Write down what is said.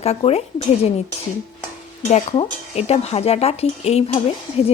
করে ভেজে নিচ্ছি। দেখো, এটা ভাজাটা ঠিক এইভাবে ভেজে।